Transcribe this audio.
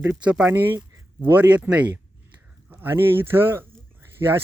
ड्रिपचं पाणी वर येत नाही आणि इथं ह्या.